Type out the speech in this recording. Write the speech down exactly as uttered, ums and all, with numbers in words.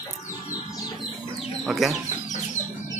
Okay.